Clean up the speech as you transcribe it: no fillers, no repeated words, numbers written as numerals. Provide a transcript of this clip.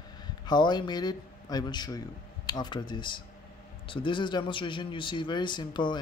How I made it, I will show you after this. So this is demonstration. You see, very simple.